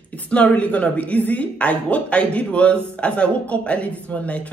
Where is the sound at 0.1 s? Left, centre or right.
Left.